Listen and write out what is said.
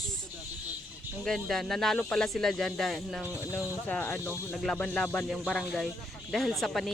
Ang ganda. Nanalo pala sila dyan dahil sa ano, naglaban-laban yung barangay dahil sa